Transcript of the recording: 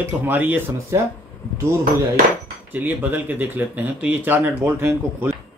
तो हमारी ये समस्या दूर हो जाएगी। चलिए बदल के देख लेते हैं। तो ये 4 नट बोल्ट हैं, इनको खोल।